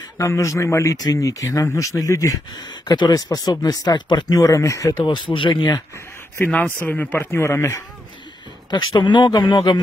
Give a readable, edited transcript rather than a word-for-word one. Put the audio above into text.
Нам нужны молитвенники, нам нужны люди, которые способны стать партнерами этого служения, финансовыми партнерами. Так что много-много.